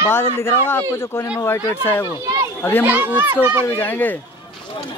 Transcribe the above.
बादल दिख रहा होगा आपको जो कोने में व्हाइट व्हाइट सा है वो। अभी हम उसके ऊपर भी जाएंगे।